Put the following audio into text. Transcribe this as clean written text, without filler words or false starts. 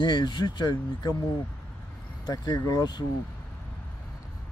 Nie życzę nikomu takiego losu.